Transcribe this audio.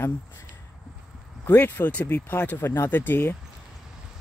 I'm grateful to be part of another day.